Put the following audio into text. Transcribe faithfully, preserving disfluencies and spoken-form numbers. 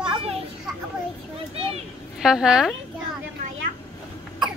Hı hı. Maja.